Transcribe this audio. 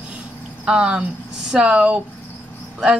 So as